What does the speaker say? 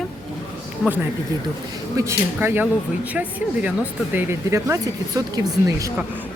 Можна я підійду? Печінка яловича 7,99, 19% знижка.